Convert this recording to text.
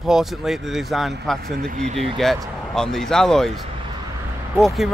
Importantly, the design pattern that you do get on these alloys. Walking